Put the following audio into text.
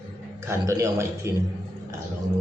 ขันตัวนี้ออกมาอีกทีหนึงลองดู